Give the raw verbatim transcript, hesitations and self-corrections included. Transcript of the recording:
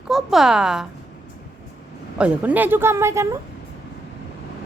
Copa, ওই দেখো নেজু কামড়ায় কেন?